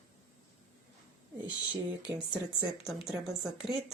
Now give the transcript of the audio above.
Ще якимсь рецептом треба закрити.